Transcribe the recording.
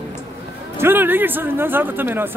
저를 이길 수 있는 사람 같으면.